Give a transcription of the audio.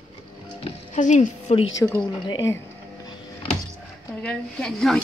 Hasn't even fully took all of it in. There we go, getting nice.